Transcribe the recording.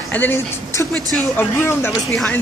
And then he took me to a room that was behind.